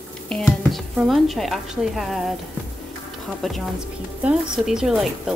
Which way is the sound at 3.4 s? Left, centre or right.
Centre.